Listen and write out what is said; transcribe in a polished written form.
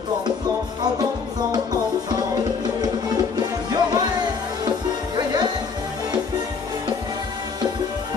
ตองสองเอาตองสองตองสอง โยกไป เย้เย้